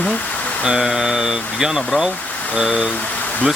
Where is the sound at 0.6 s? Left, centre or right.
Centre.